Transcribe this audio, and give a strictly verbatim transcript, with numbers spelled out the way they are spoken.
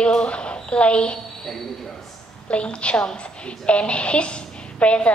Play Playing the drums. Playing drums, and his brother.